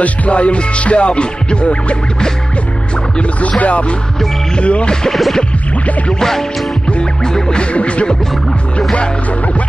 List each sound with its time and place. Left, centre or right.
0.0 s music: left
3.2 s music: left
5.1 s music: centre
7.7 s music: left